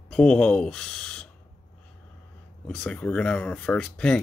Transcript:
Pujols. Looks like we're going to have our first pink.